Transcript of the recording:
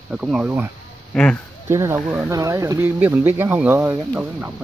Rồi cũng ngồi luôn à. Ừ. Chứ nó đâu ấy, biết mình biết gắn không ngựa, gắn đâu gắn động.